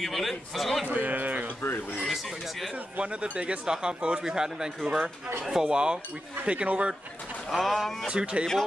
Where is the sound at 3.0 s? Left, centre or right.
Right.